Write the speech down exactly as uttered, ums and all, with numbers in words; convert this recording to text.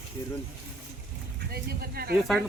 ये साईड.